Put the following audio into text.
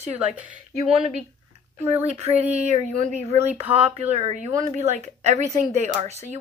Like, you want to be really pretty, or you want to be really popular, or you want to be like everything they are. So you